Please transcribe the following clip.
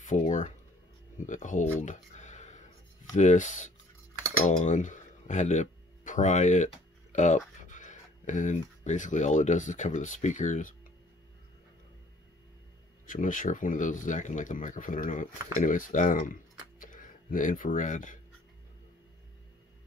Four that hold this on. I had to pry it up, and basically all it does is cover the speakers, which I'm not sure if one of those is acting like the microphone or not. Anyways, the infrared.